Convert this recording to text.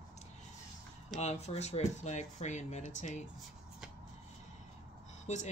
First red flag, pray and meditate. What's